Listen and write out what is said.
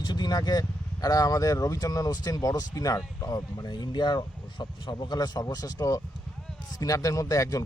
কিছুদিন আগে এরা আমাদের রবিচন্দ্রন অশ্বিন বড় স্পিনার, মানে ইন্ডিয়ার সর্বকালের সর্বশ্রেষ্ঠ স্পিনারদের মধ্যে একজন।